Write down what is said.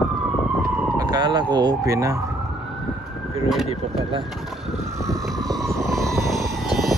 Akala ko open na. Pero hindi pa pala.